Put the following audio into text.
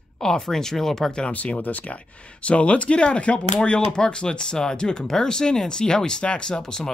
offerings from Yolopark that I'm seeing with this guy. So let's get out a couple more Yoloparks. Let's do a comparison and see how he stacks up with some